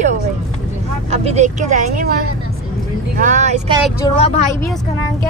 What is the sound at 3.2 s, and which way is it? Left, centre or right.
Speech, right.